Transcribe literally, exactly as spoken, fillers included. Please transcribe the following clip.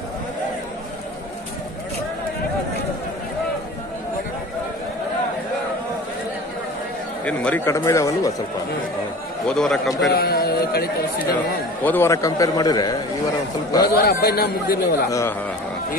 ಏನು ಮರಿ ಕಡಿಮೆ ಇದಾವಲ್ವಾ ಸ್ವಲ್ಪ? ಹೋದ ವಾರ ಕಂಪೇರ್ ಹೋದ ವಾರ ಕಂಪೇರ್ ಮಾಡಿದ್ರೆ ಈ ವಾರ ಒಂದ್ ಸ್ವಲ್ಪ. ಹೋದ ವಾರ ಹಬ್ಬ ಇನ್ನ ಮುಗ್ದಿರ್ಲಿವಲ್ಲ. ಹಾ ಹಾ ಹಾ.